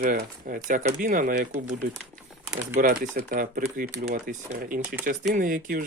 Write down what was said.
Ця кабіна, на яку будуть збиратися та прикріплюватися інші частини, які вже.